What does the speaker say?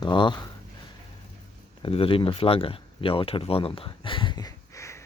No. Wtedy zrobimy flagę biało-czerwoną.